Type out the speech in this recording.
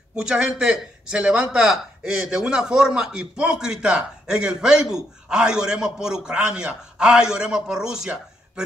Mucha gente se levanta de una forma hipócrita en el Facebook. Ay, oremos por Ucrania. Ay, oremos por Rusia.